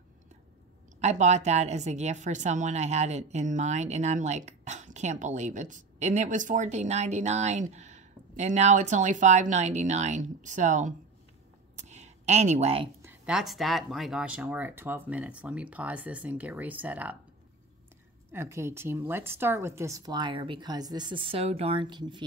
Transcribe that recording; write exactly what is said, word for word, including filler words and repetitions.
I bought that as a gift for someone. I had it in mind, and I'm like, I can't believe it. And it was fourteen ninety-nine, and now it's only five ninety-nine. So anyway, that's that. My gosh, now we're at twelve minutes. Let me pause this and get reset up. Okay, team, let's start with this flyer because this is so darn confusing.